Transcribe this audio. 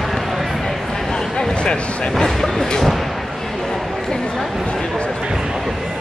That says.